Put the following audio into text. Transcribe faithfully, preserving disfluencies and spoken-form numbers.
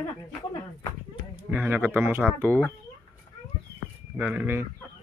Ini hanya ketemu satu. Dan ini.